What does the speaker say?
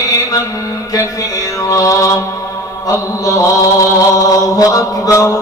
كثيرا. الله أكبر.